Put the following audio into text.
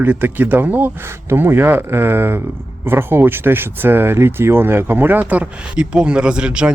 Таки давно, тому я, враховуючи те, що це літій-іонний акумулятор і повне розряджання.